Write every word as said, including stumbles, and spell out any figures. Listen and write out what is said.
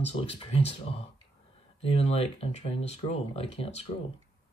Console experience at all. And even like, I'm trying to scroll, I can't scroll.